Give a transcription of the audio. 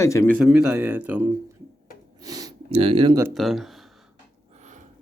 재밌습니다. 예, 좀, 예, 이런 것들.